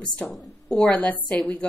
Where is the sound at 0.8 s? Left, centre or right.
Left.